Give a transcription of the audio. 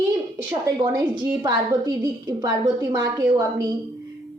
সাথে গণেশজি, পার্বতী মাকেও আপনি।